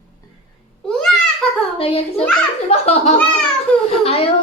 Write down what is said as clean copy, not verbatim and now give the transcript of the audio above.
No! Lagyan ko sa face mo. Ayaw.